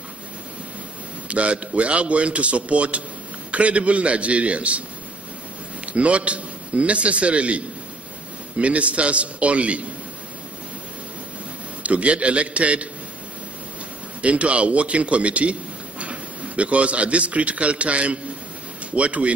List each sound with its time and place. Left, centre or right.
1.3 s a man's voice: right
5.9 s a man's voice: right
11.8 s a man's voice: right
14.2 s a man's voice: right